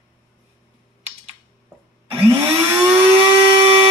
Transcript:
(no speech)